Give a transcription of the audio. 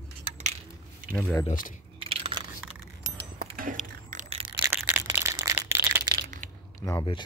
Remember that, Dusty. No, bitch.